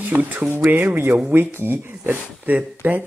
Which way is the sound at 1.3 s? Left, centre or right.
Right.